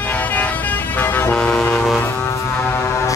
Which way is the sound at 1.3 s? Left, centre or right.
Centre.